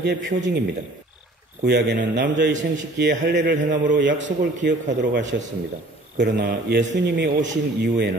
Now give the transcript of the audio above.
표징입니다. 구약에는 남자의 생식기에 할례를 행함으로 약속을 기억하도록 하셨습니다. 그러나 예수님이 오신 이후에는